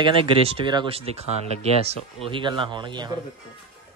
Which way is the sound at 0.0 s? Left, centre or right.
Centre.